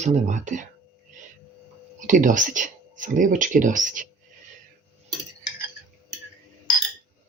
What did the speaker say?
Заливати. От і досить. Заливочки досить.